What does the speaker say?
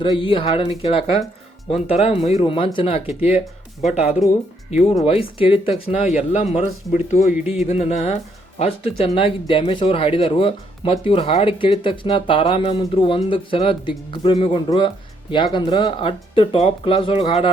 ಈ ಹಾಡನ್ನು ಕೇಳಾಕ ಒಂಥರ ಮೈ ರೋಮಾಂಚನ ಆಕೈತಿ. ಬಟ್ ಆದರೂ ಇವ್ರ ವಾಯ್ಸ್ ಕೇಳಿದ ತಕ್ಷಣ ಎಲ್ಲ ಮರೆಸ್ಬಿಡ್ತು ಇಡೀ ಇದನ್ನ. ಅಷ್ಟು ಚೆನ್ನಾಗಿ ದ್ಯಾಮೇಶ್ ಅವ್ರು ಹಾಡಿದರು. ಮತ್ತು ಇವ್ರ ಹಾಡು ಕೇಳಿದ ತಕ್ಷಣ ತಾರಾ ಮ್ಯಾಮ್ ಅಂತೂ ಒಂದು ಕ್ಷಣ ದಿಗ್ಭ್ರಮೆಗೊಂಡ್ರು. ಯಾಕಂದ್ರೆ ಅಷ್ಟು ಟಾಪ್ ಕ್ಲಾಸ್ ಒಳಗೆ ಹಾಡು.